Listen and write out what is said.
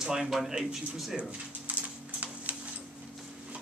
Time when h equals 0.